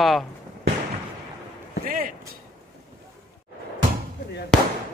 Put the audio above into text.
Dent.